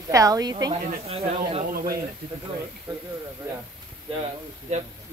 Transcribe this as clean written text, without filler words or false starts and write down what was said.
Fell, you think? And it fell all the way and it didn't break. Yeah.